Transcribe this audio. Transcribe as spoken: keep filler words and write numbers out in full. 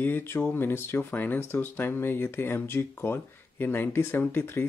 ये जो ministry of finance थे उस टाइम में ये थे M G call. ये nineteen seventy three.